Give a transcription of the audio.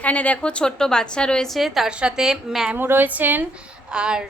এখানে দেখো ছোট্ট বাচ্চা রয়েছে, তার সাথে ম্যামও রয়েছেন আর।